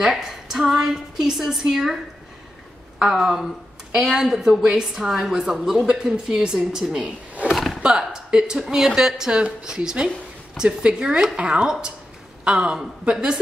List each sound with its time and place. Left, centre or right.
0.0 s a woman's voice: centre
3.0 s a woman's voice: centre
7.5 s a sound: centre
8.0 s a woman's voice: centre
10.0 s a sound: centre
10.8 s a woman's voice: right